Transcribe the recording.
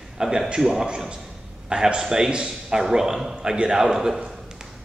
I've got two options. I have space, I run, I get out of it.